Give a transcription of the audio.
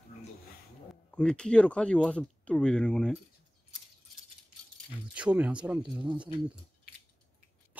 그게 기계로 가지고 와서 뚫어야 되는 거네. 아이고, 처음에 한 사람 대단한 사람이다.